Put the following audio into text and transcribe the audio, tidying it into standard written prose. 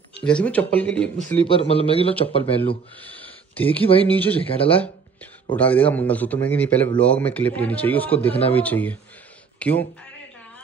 जैसे मैं चप्पल के लिए स्लीपर, मतलब मैं कि चप्पल पहन लूँ, देखी भाई नीचे से क्या डाला है, उठा के देखा मंगलसूत्र। में कि नहीं पहले व्लॉग में क्लिप लेनी चाहिए, उसको दिखना भी चाहिए। क्यों?